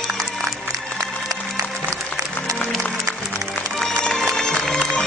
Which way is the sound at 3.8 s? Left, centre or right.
Centre.